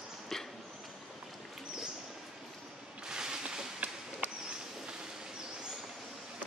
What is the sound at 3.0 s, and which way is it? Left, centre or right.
Boat, right.